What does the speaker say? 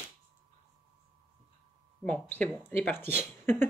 Bon, c'est bon, elle est partie.